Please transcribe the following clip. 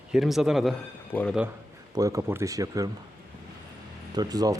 Yerimiz Adana'da. Bu arada boya kaporta işi yapıyorum. 406.